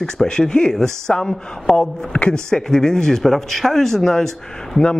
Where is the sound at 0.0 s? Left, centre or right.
Centre.